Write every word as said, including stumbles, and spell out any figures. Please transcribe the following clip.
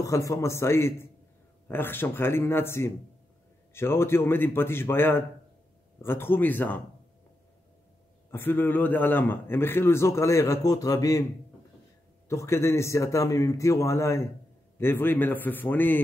חלפה משאית, היה שם חיילים נאצים, שראו אותי עומד עם פטיש ביד, רתחו מזעם. אפילו לא יודע למה. הם החלו לזרוק עליי ירקות רבים, תוך כדי נסיעתם הם המטירו עליי לעברי מלפפונים.